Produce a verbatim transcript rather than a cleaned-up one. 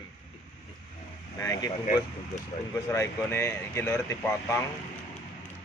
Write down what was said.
Nah, iki bungkus bungkus Royco. Bungkus Roycone iki, Lur, dipotong.